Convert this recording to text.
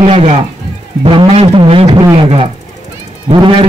లాగా బ్రహ్మ విష్ణు మహేశ్వరులాగా గురువారి.